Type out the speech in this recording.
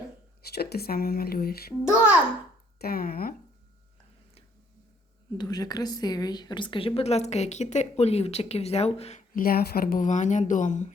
Що ти саме малюєш? Дом. Так. Дуже красивий. Розкажи, будь ласка, які ти олівчики взяв для фарбування дому?